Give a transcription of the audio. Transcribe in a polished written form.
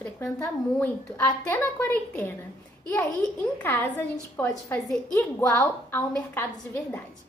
Frequenta muito, até na quarentena. E aí, em casa, a gente pode fazer igual ao mercado de verdade.